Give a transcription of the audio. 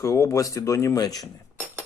Області до Німеччини.